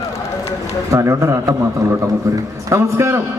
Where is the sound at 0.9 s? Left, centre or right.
Right.